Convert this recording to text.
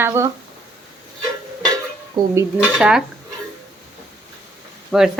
આવો કોબીજનું શાક. વરસાદ.